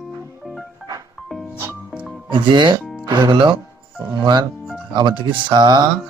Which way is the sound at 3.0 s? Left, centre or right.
Right.